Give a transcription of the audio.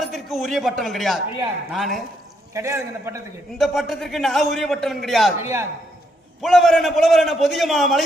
பட்டத்திற்கு உரிய பட்டவன் கிடையாது. நானு கிடையாது. இந்த பட்டத்துக்கு, இந்த பட்டத்திற்கு நான் உரிய பட்டவன் கிடையாது. புலவரென புலவரென பொதியமா மலை.